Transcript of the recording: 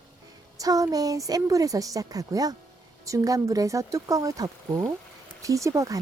처음엔 센 불에서 시작하고요. 중간 불에서 뚜껑을 덮고 뒤집어.